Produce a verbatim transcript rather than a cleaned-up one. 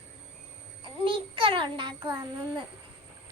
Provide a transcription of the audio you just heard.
നിക്കറുണ്ടാക്കുവാണെന്ന്.